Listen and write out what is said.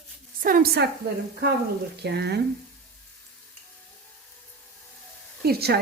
Sarımsaklarım kavrulurken bir çay